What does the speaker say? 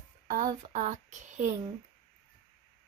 Of a king.